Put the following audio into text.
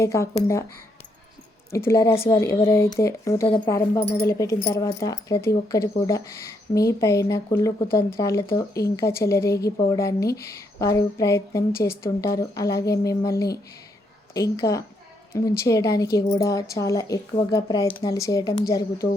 కాకుండా ఈ తులారాశి వారు ఎవరైతే నూతన ప్రారంభం మొదలుపెట్టిన తర్వాత ప్రతి ఒక్కరు కూడా మీ పైన కుళ్ళు కుతంత్రాలతో ఇంకా చెలరేగిపోవడాన్ని వారు ప్రయత్నం చేస్తుంటారు. అలాగే మిమ్మల్ని ఇంకా ముంచేయడానికి కూడా చాలా ఎక్కువగా ప్రయత్నాలు చేయడం జరుగుతూ.